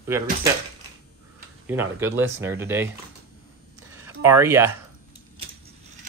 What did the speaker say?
We gotta reset. You're not a good listener today. Are ya?